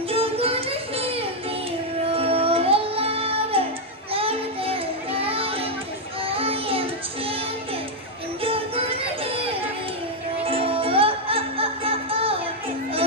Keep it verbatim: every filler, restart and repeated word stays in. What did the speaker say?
You're gonna hear me roar louder, louder than a lion, 'cause I am a champion. And you're gonna hear me roar.